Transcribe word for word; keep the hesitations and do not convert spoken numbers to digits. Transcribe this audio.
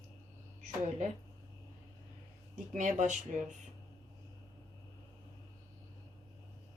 Şöyle dikmeye başlıyoruz.